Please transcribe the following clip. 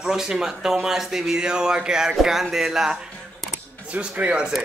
Próxima toma, este video va a quedar candela. Suscríbanse.